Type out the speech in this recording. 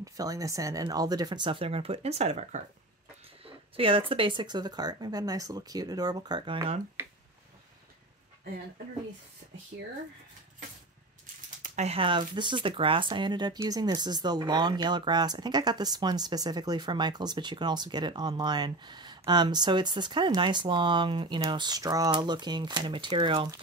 Filling this in and all the different stuff they're going to put inside of our cart. So yeah, that's the basics of the cart. We've got a nice little cute, adorable cart going on. And underneath here, I have, this is the grass I ended up using. This is the long yellow grass. I think I got this one specifically from Michael's, but you can also get it online. So it's this kind of nice long, you know, straw looking kind of material.